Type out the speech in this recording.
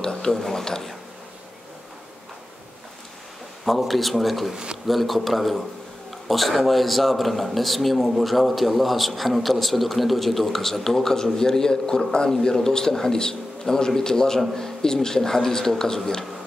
To je novotarija. Malo prije smo rekli, veliko pravilo. Osnova je zabrana, ne smijemo obožavati Allaha subhanahu wa ta'ala sve dok ne dođe dokaz. A dokaz u vjeri je Kur'an i vjerodostojan hadis. Ne može biti lažan, izmišljen hadis dokaz u vjeri.